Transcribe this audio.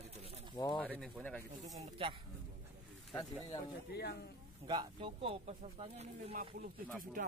Gitu loh. Wow. Kemarin infonya kayak gitu. Untuk memecah. Kan sini yang Jadi yang nggak cukup pesertanya ini 57 sudah.